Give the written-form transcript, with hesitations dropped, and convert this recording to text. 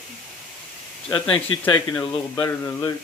I think she's taking it a little better than Luke.